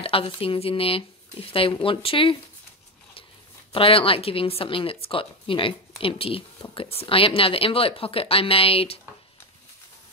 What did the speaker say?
Other things in there if they want to, but I don't like giving something that's got, you know, empty pockets. Now the envelope pocket I made.